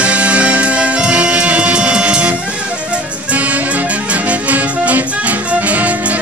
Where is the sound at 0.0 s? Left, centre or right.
Right.